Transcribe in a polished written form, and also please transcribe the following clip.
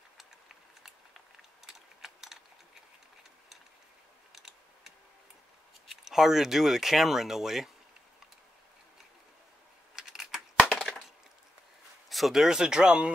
Harder to do with a camera in the way. So there's the drum.